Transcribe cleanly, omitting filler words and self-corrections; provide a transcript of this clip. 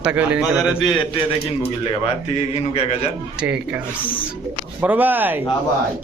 টাকা হলে নিতে পারবেন। বাজারে 2000 টাকা দিয়ে কিনবো কি লেগা, বাইরে থেকে কিনুক 1000। ঠিক আছে বড় ভাই। হ্যাঁ ভাই।